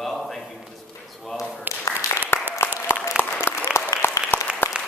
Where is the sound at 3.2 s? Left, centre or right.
Centre.